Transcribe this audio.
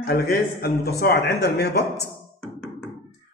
الغاز المتصاعد عند المهبط.